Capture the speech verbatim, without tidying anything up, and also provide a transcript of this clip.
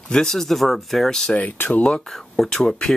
This is the verb verse, to look or to appear.